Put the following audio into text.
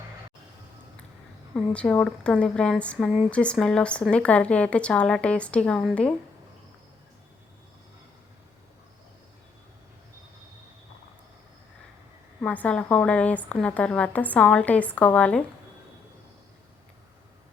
మంచిగా ఉడుకుతుంది ఫ్రెండ్స్, మంచి స్మెల్ వస్తుంది. కర్రీ అయితే చాలా టేస్టీగా ఉంది. మసాలా పౌడర్ వేసుకున్న తర్వాత సాల్ట్ వేసుకోవాలి.